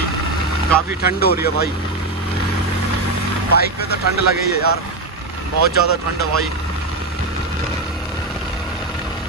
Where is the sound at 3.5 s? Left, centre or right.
Left.